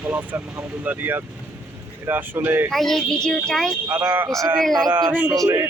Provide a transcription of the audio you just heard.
হাসান, মাহমুদুল্লাহ রিয়াদ, এরা আসলে তাই এই ভিডিওটাই বেশি করে লাইক দিবেন, বেশি করে।